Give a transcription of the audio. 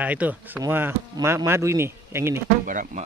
Nah, itu semua madu ini, yang ini.